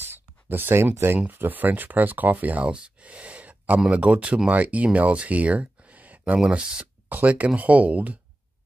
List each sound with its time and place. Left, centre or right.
0.0 s a sound: right
1.2 s speech: right
6.4 s speech: centre
7.1 s speech: right